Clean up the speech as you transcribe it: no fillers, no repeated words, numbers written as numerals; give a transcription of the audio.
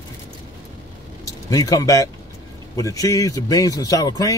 Then you come back with the cheese, the beans, and sour cream.